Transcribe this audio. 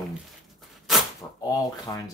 For all kinds.